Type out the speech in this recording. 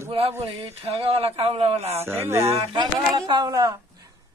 बूढ़ा बूढ़ी ठगे वाला काम ना होला, ठीक बा? ठगे वाला काम ना।